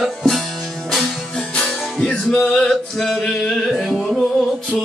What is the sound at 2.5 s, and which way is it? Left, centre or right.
Male singing, centre.